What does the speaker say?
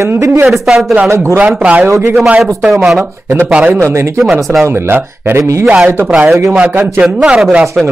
എന്തിന്റെ അടിസ്ഥാനത്തിലാണ് ഖുർആൻ പ്രായോഗികമായ പുസ്തകമാണ് എന്ന് പറയുന്നതെന്ന് എനിക്ക് മനസ്സിലാകുന്നില്ല. കാര്യം ഈ ആയത്ത് പ്രായോഗികമാക്കാൻ ചെന്ന അറബ് രാഷ്ട്രങ്ങൾ